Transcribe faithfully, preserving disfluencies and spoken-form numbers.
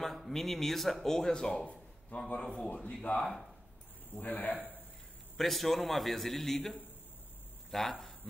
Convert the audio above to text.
Minimiza ou resolve. Então agora eu vou ligar o relé, pressiono uma vez, ele liga, tá?